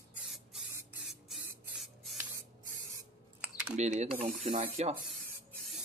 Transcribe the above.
Beleza, vamos continuar aqui, ó.